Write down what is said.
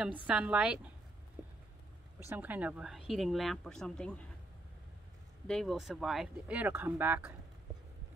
Some sunlight or some kind of a heating lamp or something. They will survive. It'll come back.